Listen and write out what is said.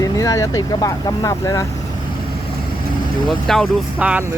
ทีนี้น่าจะติดกระบะกำนับเลยนะ อยู่กับเจ้าดูซานหรือ